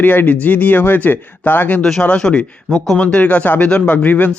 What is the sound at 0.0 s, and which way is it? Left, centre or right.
Speech, left.